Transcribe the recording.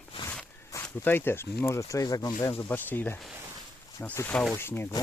Tutaj też, mimo że wczoraj zaglądałem, zobaczcie, ile nasypało śniegu.